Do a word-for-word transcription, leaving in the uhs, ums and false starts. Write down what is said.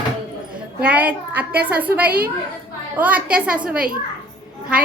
ह्या आहेत आत्या सासूबाई. ओ आत्या सासूबाई. हाय.